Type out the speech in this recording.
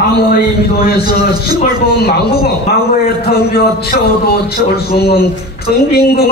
암호의 미도에서 신벌본 망고공 망고의 텅 비어 채워도 채울 수 없는 텅 빈.